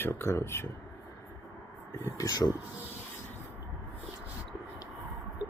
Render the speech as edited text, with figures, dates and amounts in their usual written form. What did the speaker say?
Все, короче. Я пішов.